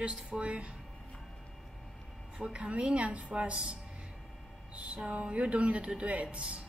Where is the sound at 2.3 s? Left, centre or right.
Right.